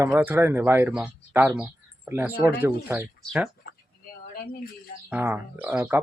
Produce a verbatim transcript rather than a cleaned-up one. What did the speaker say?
અથડાય ને વાયરમાં, તારમાં, એટલે શોર્ટ જેવું થાય. હે, હા. કાપ.